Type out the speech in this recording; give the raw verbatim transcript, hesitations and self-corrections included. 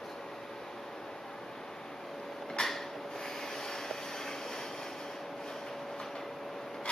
(no speech)